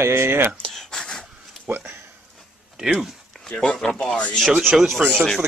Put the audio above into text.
What? Dude. Well, show this for the